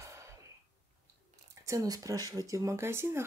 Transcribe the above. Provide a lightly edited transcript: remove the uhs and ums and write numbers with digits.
Цену спрашивайте в магазинах.